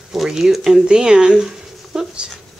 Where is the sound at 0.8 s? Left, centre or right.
Centre.